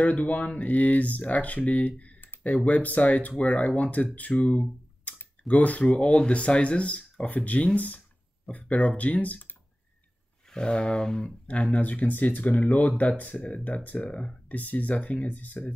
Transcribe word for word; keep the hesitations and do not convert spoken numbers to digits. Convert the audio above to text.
Third one is actually a website where I wanted to go through all the sizes of a jeans, of a pair of jeans. Um, and as you can see, it's gonna load that, uh, that, uh, this is, I think it's,